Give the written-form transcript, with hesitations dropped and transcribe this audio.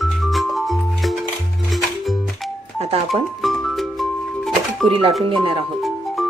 आता आपण याची पुरी लाटून घेणार आहोत.